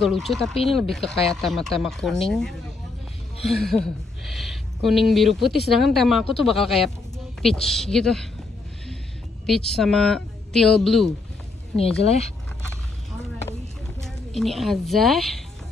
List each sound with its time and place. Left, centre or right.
0.0 s speech: centre
9.5 s speech: centre
12.0 s speech: left
14.0 s a woman's voice: centre